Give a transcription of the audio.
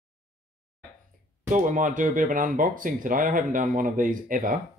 Thought we might do a bit of an unboxing today. I haven't done one of these ever.